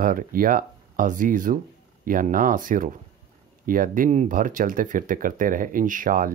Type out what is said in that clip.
भर या अज़ीज़ु या नासिरु या दिन भर चलते फिरते करते रहे। इंशाअल्लाह।